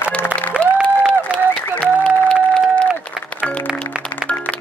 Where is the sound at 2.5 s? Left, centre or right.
Left.